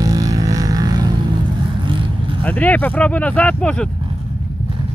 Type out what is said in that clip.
Андрей, попробуй назад, может?